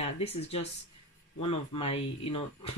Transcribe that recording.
This is just one of my, you know,